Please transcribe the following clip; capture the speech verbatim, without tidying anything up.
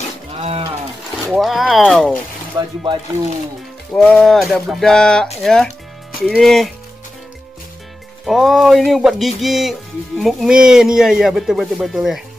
Nah. Wow. Baju-baju. Wah, ada bedak ya. Ini. Oh, ini ubat gigi Mukmin. Iya, iya, betul betul betul ya.